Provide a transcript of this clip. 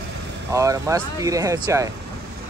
और मस्त पी रहे हैं चाय।